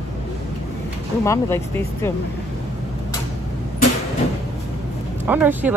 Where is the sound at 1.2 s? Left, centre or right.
Centre.